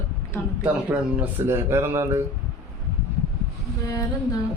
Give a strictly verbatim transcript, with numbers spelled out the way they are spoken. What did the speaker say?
തണുപ്പ്. തണുപ്പ് ഡ്രസ്സില്ലേ? വേറെന്താണ്ട്? വേറെന്താ?